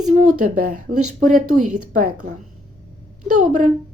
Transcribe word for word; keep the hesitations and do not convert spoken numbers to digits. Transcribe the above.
Візьму тебе, лиш порятуй від пекла. Добре.